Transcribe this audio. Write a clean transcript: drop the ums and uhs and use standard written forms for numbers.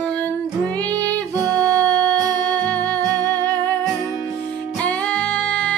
River.